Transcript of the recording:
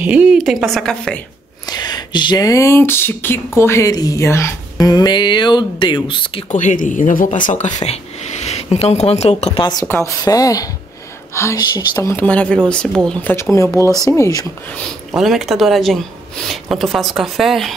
Ih, tem que passar café. Gente, que correria. Meu Deus, que correria. Ainda vou passar o café. Então, enquanto eu passo o café... Ai, gente, tá muito maravilhoso esse bolo. Vontade de comer o bolo assim mesmo. Olha como é que tá douradinho. Enquanto eu faço o café,